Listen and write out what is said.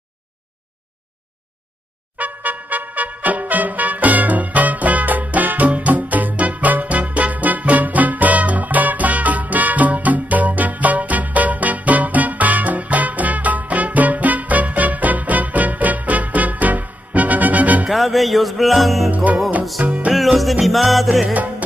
Cabellos blancos, los de mi madre.